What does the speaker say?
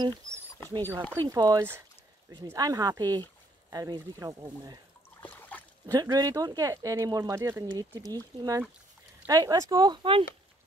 Which means you'll have clean paws, which means I'm happy, and it means we can all go home now. Rory, don't get any more muddier than you need to be, man. Right, let's go, on.